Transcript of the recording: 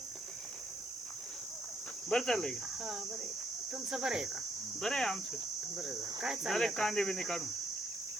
बरं चाललंय का? हा, बरं आहे. तुमचं बरं आहे का? बरं आहे आमचं. बरं झालं. काय चाललंय? झाले कांदे बिंदे काढून?